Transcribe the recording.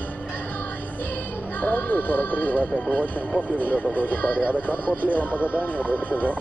Правдивый 43258, после взлета вроде порядок, отход левым по заданию, выход из.